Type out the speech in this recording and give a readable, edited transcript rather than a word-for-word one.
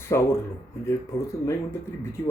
सावरलो. म्हणजे थोडंसं नाही म्हटलं तरी भीती.